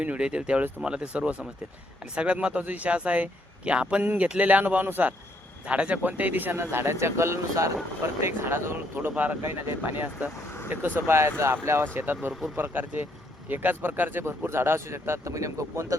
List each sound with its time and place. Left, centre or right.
0.0 s a man's voice: centre
4.0 s speech: right